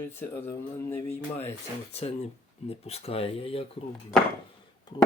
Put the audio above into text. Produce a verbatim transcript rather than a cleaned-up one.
Але вона не виймається, оце не, не пускає. Я як роблю?